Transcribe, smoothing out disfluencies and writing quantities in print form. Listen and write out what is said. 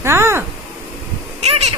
हाँ।